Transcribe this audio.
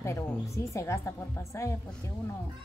Pero sí se gasta por pasaje porque uno.